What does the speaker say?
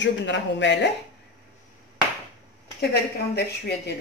الجبن راهو مالح. كذلك غنضيف شوية ديال.